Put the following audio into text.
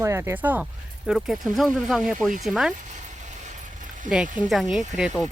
돼서 이렇게 듬성듬성해 보이지만 네, 굉장히 그래도.